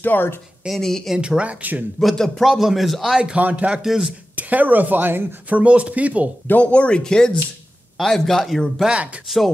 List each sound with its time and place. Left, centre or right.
0.0 s a woman's voice: left
0.7 s a man's voice: centre
1.1 s speech: centre
2.0 s a man's voice: centre
3.3 s speech: right
3.8 s speech: centre
4.4 s speech: right
5.6 s speech: right
6.6 s a man's voice: left; by 8.7 s centre
8.9 s speech: right